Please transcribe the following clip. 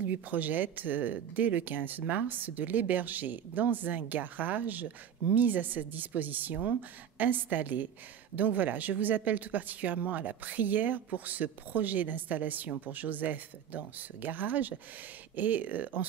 Lui projette dès le 15 mars de l'héberger dans un garage mis à sa disposition, installé. Donc voilà, je vous appelle tout particulièrement à la prière pour ce projet d'installation pour Joseph dans ce garage. Et en